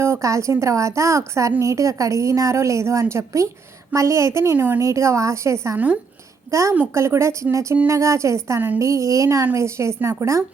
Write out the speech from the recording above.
కాల్చిన తర్వాత ఒకసారి నీట్గా కడిగినారో లేదో అని చెప్పి మళ్ళీ అయితే నేను నీట్గా వాష్ చేశాను. ఇంకా ముక్కలు కూడా చిన్న చిన్నగా చేస్తానండి ఏ నాన్ వెజ్ చేసినా కూడా.